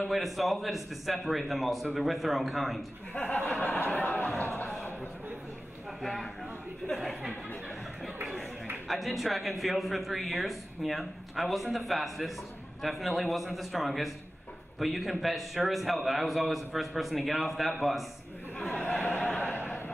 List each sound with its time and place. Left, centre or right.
0.1 s a man's voice: centre
3.2 s chuckle: left
3.9 s speech: left
7.0 s a man's voice: centre
8.8 s a man's voice: centre
18.7 s a sound: left
19.0 s a sound: centre